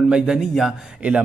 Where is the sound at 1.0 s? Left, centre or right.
Right.